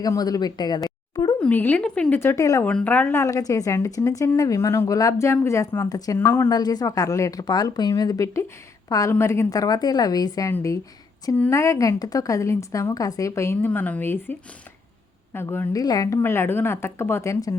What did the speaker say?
మొదలు పెట్టే కదా. ఇప్పుడు మిగిలిన పిండితోటి ఇలా ఉండ్రాళ్ళు అలాగా చేసేయండి. చిన్న చిన్నవి మనం గులాబ్ జామ్కి చేస్తాం అంత చిన్న ఉండలు చేసి ఒక అర లీటర్ పాలు పొయ్యి మీద పెట్టి పాలు మరిగిన తర్వాత ఇలా వేసేయండి. చిన్నగా గంటతో కదిలించుదాము. కాసేపు అయింది మనం వేసి. అగోండి, లేదంటే మళ్ళీ అడుగున అతక్కపోతాయని చిన్న.